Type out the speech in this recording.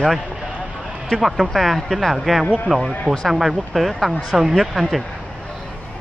Ơi, trước mặt chúng ta chính là ga quốc nội của sân bay quốc tế Tân Sơn Nhất anh chị.